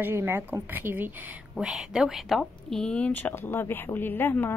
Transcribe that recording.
معكم privé وحده وحده ان شاء الله بحول الله. ما.